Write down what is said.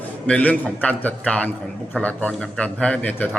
ในเรื่องของการจัดการของบุคลากรทางการแพทย์เนี่ยจะท